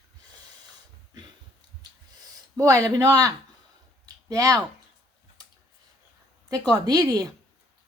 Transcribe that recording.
บ่ไหวแล้วพี่น้อง แล้ว แต่กรอบดีดี